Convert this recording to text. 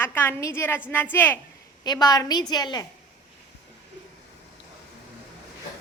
આ કાનની જે રચના છે એ બહારની છે. લે.